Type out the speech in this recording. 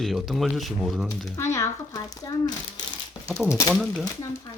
어떤 걸 줄지 모르는데. 아니, 아까 봤잖아. 아빠 못 봤는데. 난 봤.